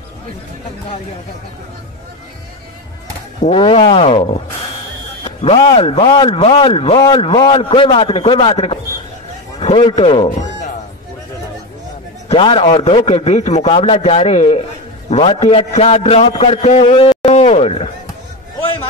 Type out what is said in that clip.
Wow, ball ball ball ball ball, कोई बात नहीं, कोई बात नहीं। फुल टू 4 और 2 के बीच मुकाबला जारी। बहुत ही अच्छा ड्रॉप करते हुए और।